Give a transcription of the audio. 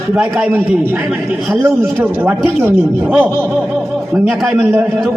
ती बाय काय म्हणते? "Hello mister, what is your name?" हो. मग मी काय म्हणलं? तू.